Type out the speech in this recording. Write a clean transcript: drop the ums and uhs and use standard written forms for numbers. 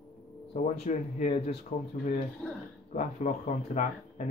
So once you're in here, just come to here, graph lock onto that, and